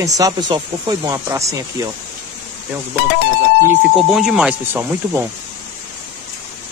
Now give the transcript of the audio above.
Pensar, pessoal, ficou foi bom a pracinha aqui, ó. Tem uns banquinhos aqui, ficou bom demais, pessoal, muito bom.